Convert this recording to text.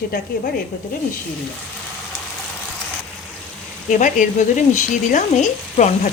সেটাকে এবার এর ভেতরে মিশিয়ে দিলাম। এবার এর ভেতরে মিশিয়ে দিলাম এই প্রন ভাজা।